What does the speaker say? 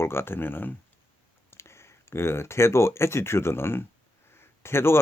것 같으면은 그 태도, attitude는 태도가.